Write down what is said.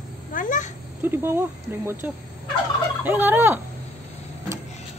Mana? Itu di bawah ada yang bocor. Ayo taruh.